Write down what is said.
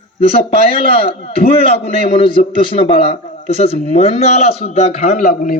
जसं पायाला धूळ लागू नये म्हणून जपतोस ना बाळा, तसंच मनाला सुद्धा घाण लागू नये.